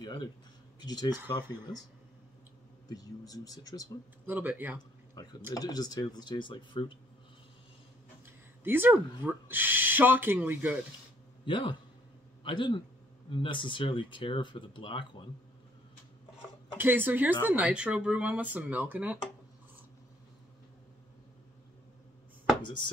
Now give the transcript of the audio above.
Either. Could you taste coffee in this? The yuzu citrus one? A little bit, yeah. I couldn't. It just tastes like fruit. These are shockingly good. Yeah. I didn't necessarily care for the black one. Okay, so here's the Nitro Brew one with some milk in it. Is it